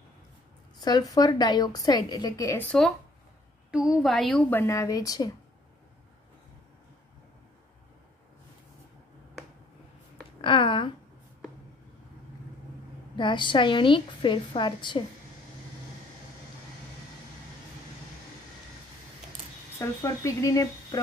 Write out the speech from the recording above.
Sulphur dioxide એટલે કે SO2 વાયુ બનાવે છે. આ રાસાયણિક ફેરફાર છે. સલ્ફર પીગળીને.